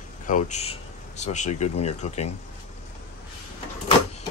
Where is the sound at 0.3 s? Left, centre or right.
Centre.